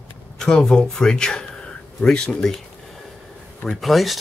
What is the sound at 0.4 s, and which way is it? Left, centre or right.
Speech, centre.